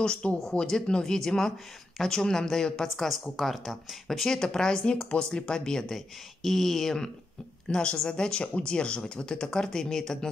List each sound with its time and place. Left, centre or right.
0.0 s a woman's voice: centre
7.6 s speech: centre